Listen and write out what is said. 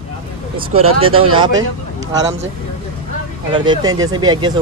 इसको रख देता हूँ यहाँ पे आराम से, अगर देखते हैं जैसे भी एडजस्ट।